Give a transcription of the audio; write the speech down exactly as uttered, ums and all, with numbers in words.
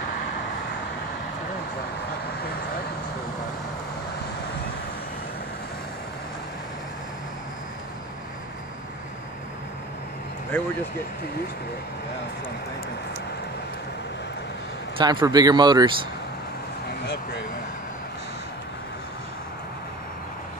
Turns like fucking ten seconds for a bike. Maybe we're just getting too used to it. Yeah, that's what I'm thinking. Time for bigger motors. Time to upgrade, huh?